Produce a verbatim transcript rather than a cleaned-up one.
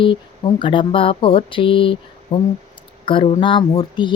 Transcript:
ஓம் கடம்பா போற்றி. ஓம் கருணாமூர்த்தியே.